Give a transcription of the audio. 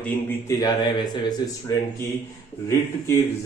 दिन बीतते जा रहे हैं वैसे वैसे स्टूडेंट की रीट के।